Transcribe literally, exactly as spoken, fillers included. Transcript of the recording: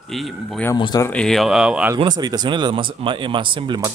Y voy a mostrar eh, a, a algunas habitaciones, las más, más, más emblemáticas.